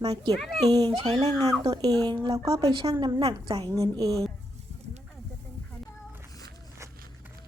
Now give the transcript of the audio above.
มาเก็บเองใช้แรงงานตัวเอง แล้วก็ไปชั่งน้ำหนักจ่ายเงินเอง มันอาจจะเป็นพัน